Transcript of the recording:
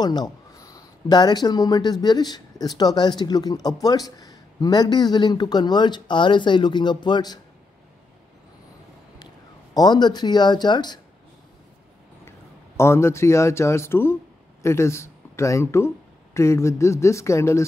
For now. Directional movement is bearish, stochastic looking upwards, MACD is willing to converge, RSI looking upwards. On the 3-hour charts, on the 3-hour charts too, it is trying to trade with this. This candle is